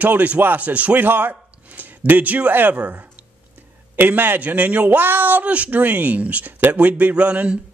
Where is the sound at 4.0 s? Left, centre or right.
Right.